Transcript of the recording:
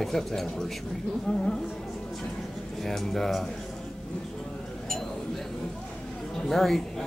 25th anniversary. And Mary